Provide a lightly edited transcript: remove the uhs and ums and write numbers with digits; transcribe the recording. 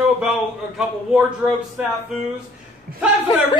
About a couple wardrobe snafus. Times when I